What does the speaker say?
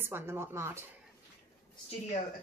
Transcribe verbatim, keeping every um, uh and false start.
This one, the Mont Marte Studio.